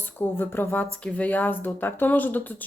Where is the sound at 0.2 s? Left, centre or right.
Left.